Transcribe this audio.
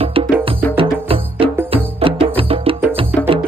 (no speech)